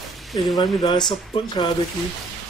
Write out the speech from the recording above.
Ele vai me dar essa pancada aqui.